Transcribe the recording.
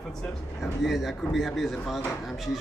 Footsteps? Yeah, I couldn't be happy as a father. She's